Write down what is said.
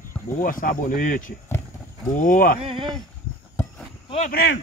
Boa, Sabonete. Boa. Ô, Breno.